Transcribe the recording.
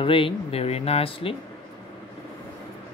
Rain very nicely.